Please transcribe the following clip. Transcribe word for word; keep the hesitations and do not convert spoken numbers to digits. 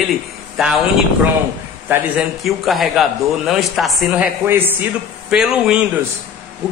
Tá Unicron, tá dizendo que o carregador não está sendo reconhecido pelo Windows. O